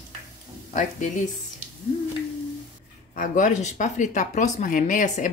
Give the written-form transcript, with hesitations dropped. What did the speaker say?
Olha que delícia. Agora, gente, pra fritar a próxima remessa, é